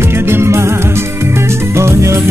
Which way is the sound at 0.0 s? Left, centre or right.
Right.